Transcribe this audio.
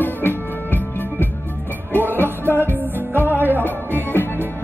والرحبة السقاية.